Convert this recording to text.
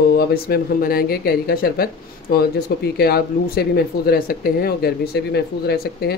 तो अब इसमें हम बनाएंगे कैरी का शरबत, और जिसको पी के आप लू से भी महफूज रह सकते हैं और गर्मी से भी महफूज रह सकते हैं।